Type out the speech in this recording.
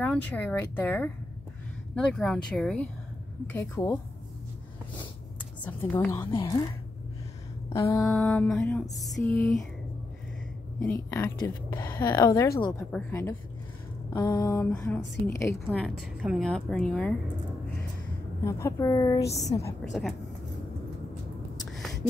Ground cherry right there. Another ground cherry. Okay, cool. Something going on there. I don't see any active oh, there's a little pepper, kind of. I don't see any eggplant coming up or anywhere. No peppers, no peppers, okay.